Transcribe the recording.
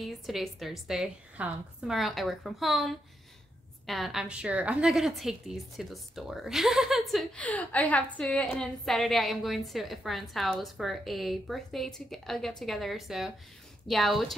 Today's Thursday. Tomorrow I work from home, and I'm sure I'm not gonna take these to the store. I have to, and then Saturday I am going to a friend's house for a birthday to get together. So yeah, we'll check.